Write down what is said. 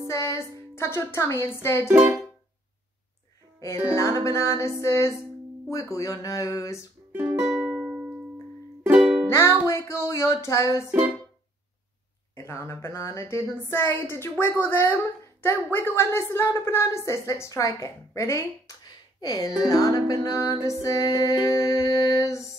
Says, touch your tummy instead. Ilana Banana says, wiggle your nose. Now wiggle your toes. Ilana Banana didn't say, did you wiggle them? Don't wiggle unless Ilana Banana says. Let's try again. Ready? Ilana Banana says,